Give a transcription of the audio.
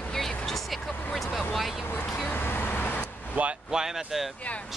Hear you. Could you say a couple words about why you work here? Why I'm at the